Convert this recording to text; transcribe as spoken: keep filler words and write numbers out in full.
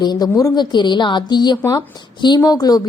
இந்த முருங்கைக்கீரையில் அதிகமாக ஹீமோகுளோபின்.